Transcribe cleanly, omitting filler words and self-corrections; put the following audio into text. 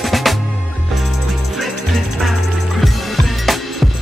We flipped it out, we grooving.